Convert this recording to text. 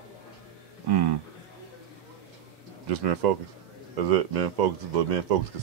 Just being focused. That's it. Being focused, but being focused.